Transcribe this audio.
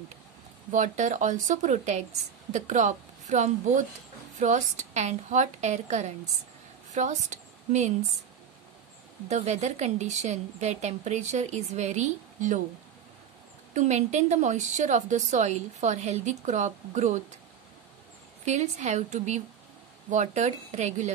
Water also protects the crop from both frost and hot air currents. Frost means the weather condition where temperature is very low. To maintain the moisture of the soil for healthy crop growth, fields have to be watered regularly.